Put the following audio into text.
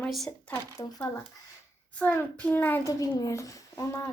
Taktım falan. Sonra pil nerede bilmiyorum. Onu.